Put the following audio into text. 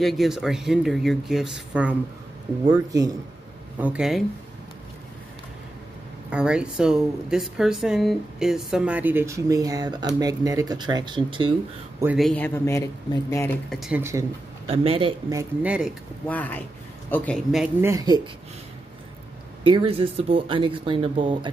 Your gifts or hinder your gifts from working, okay? All right, so this person is somebody that you may have a magnetic attraction to, or they have a magnetic attention, a magnetic, why? Okay, magnetic, irresistible, unexplainable.